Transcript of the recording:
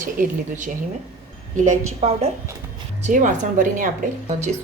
છે એ જ લીધું છે અહીં મેં. ઇલાયચી પાવડર, જે વાસણ ભરીને આપણે જે.